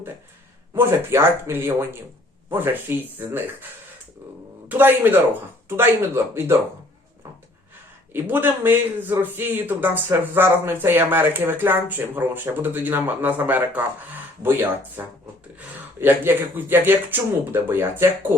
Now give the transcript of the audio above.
Може, 5 мільйонів, може, 6 з них. Туди їм і дорога, туди їм і дорога. От. І будемо ми з Росією, то нас зараз ми в цієї Америки виклянчуємо гроші, а буде тоді нас Америка бояться. От. Як чому буде боятися? Як кого?